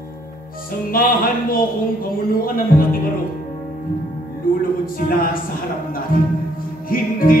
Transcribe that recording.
Samahan mo akong pamunuan ng mga Tibaro. Luluhod sila sa harap natin. Hindi.